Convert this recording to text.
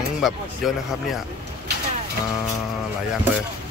แบบเยอะนะครับเนี่ย หลายอย่างเลย